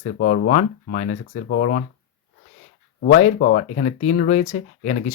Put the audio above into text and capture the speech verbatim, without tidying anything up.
এর power one minus এক্সের power one. ওয়াইয়ের পাওয়ার এখানে তিন রয়েছে, এখানে কিছু।